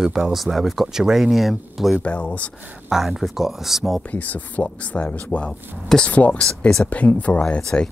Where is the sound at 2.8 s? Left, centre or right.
Centre.